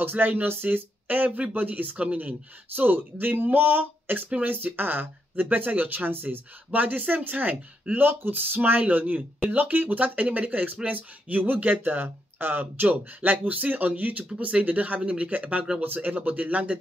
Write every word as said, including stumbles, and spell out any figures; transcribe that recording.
Auxiliary nurses, everybody is coming in. So the more experienced you are, the better your chances. But at the same time, luck could smile on you. You're lucky, without any medical experience, you will get the uh, job. Like we've seen on YouTube, people saying they don't have any medical background whatsoever, but they landed.